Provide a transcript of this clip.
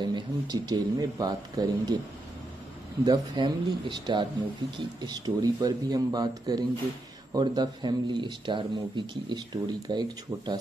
में हम डिटेल में बात करेंगे। The family star movie की स्टोरी पर भी हम बात करेंगे और the family star movie की स्टोरी का एक छोटा।